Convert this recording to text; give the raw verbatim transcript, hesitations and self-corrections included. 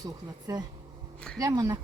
Сохла. Це прямо на.